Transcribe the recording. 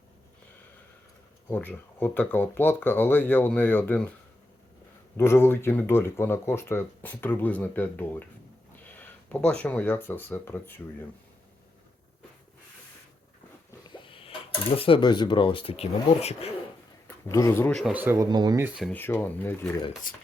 Отже, от така от платка, але є у неї один дуже великий недолік, вона коштує приблизно 5 доларів. Побачимо, як це все працює. Для себе я зібрав ось такий наборчик. Дуже зручно, все в одному місці, нічого не тіряється.